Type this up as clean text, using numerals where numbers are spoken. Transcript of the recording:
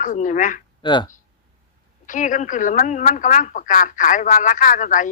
ขึ้นเห็นไหม เออ ขี่กันขึ้นแล้วมันกำลังประกาศขายว่าราคาเท่าไหร่